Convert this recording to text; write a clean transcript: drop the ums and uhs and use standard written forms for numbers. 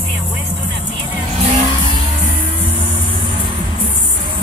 Hacia West Una Piedra Street.